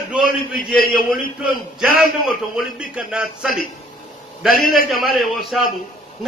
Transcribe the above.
Doolu bi jee, i ye wolu toŋ jaameŋo to, wolu buka naa sali. Daliila jamaa le ye wo saabu, ŋa